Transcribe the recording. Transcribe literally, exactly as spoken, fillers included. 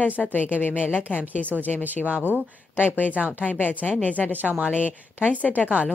ဆက်သွယ်ခဲ့ပေမဲ့ လက်ခံဖြေဆိုခြင်းမရှိပါဘူး။ တိုက်ပွဲကြောင့် ထိုင်းဘက်ခြမ်းနယ်စပ်တလျှောက်မှာလည်း ထိုင်းစစ်တပ်က